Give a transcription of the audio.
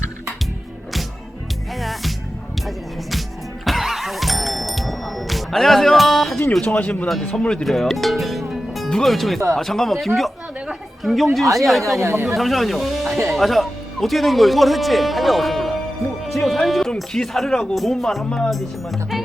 안녕하세요. 사진 요청하신 분한테 선물을 드려요. 누가 요청했어? 아, 잠깐만, 김경진 씨가 했다고 방금. 잠시만요. 아, 자, 어떻게 된 거예요? 그걸 했지? 한 적 없습니다. 지금 사진 좀 기 사르라고 좋은 말 한마디씩만.